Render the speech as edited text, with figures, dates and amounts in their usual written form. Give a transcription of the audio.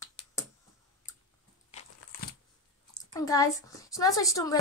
And guys, it's not like you don't really.